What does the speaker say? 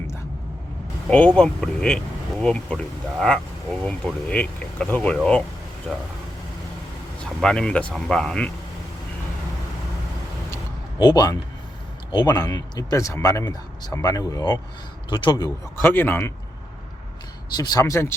5번 뿌리, 5번 뿌리입니다. 5번 뿌리 깨끗하고요. 자, 3반입니다. 3반. 5번은 입변 3반입니다. 3반이고요. 두 촉이고요. 크기는 13cm.